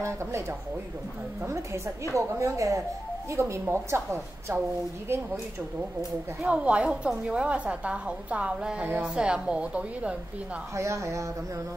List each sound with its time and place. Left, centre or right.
0.0 s a woman's voice: right
6.4 s a woman's voice: centre
10.8 s a woman's voice: right